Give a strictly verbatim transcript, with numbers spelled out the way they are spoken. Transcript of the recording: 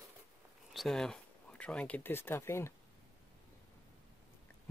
So I'll try and get this stuff in.